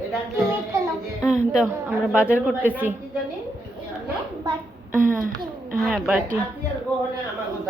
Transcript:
হ্যাঁ দাও, আমরা বাজার করতেছি। হ্যাঁ হ্যাঁ, বাটি।